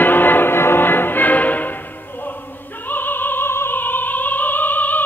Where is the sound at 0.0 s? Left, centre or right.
Left.